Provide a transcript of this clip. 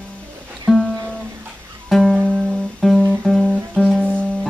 (no speech)